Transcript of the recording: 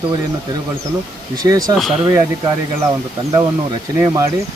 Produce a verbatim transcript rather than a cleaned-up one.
ಒತ್ತುವರಿಯನ್ನು ತೆರವುಗೊಳಿಸಲು ವಿಶೇಷ ಸರ್ವೆ ಅಧಿಕಾರಿಗಳ ಒಂದು ತಂಡವನ್ನು ರಚನೆ ಮಾಡಿ.